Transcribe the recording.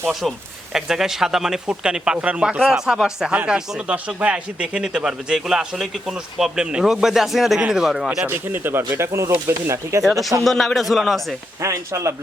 পশম এক জায়গায় সাদা, মানে ফুটকানি পাকড়ার মতো পাকড়ার ছাপ আসছে, হালকা আসছে। কোনো দর্শক ভাই আসি দেখে নিতে পারবে যে এগুলো আসলে কি কোনো প্রবলেম নেই, রোগ ব্যাধি আছে কিনা দেখে নিতে পারবে। এটা দেখে নিতে পারবে, এটা কোনো রোগ ব্যাধি না, ঠিক আছে। এটা তো সুন্দর নাভিটা ঝুলানো আছে। হ্যাঁ ইনশাআল্লাহ।